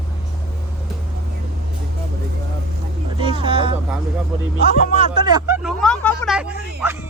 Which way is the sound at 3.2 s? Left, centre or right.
Centre.